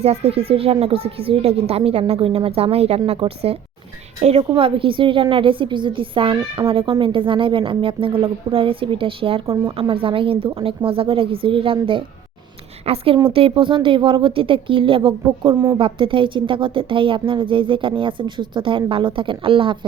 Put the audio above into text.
আজকে খিচুড়ি রান্না করছি, খিচুড়িটা কিন্তু আমি রান্না করি না, আমার জামাই রান্না করছে। এইরকমভাবে খিচুড়ি রান্নার রেসিপি যদি চান আমার কমেন্টে জানাইবেন, আমি আপনাদের লগে পুরো রেসিপিটা শেয়ার করবো। আমার জামাই কিন্তু অনেক মজা করে খিচুড়ি রান্ধে। আজকের মতো এই পর্যন্ত। এই পরবর্তীতে কী লিয়ে বকবক করবো ভাবতে থাই, চিন্তা করতে থাই। আপনারা যে যেখানে আছেন সুস্থ থাকেন, ভালো থাকেন। আল্লাহ হাফেজ।